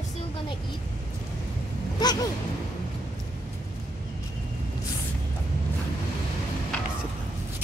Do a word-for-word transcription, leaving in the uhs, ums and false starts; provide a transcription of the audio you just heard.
Still gonna eat. Sit down.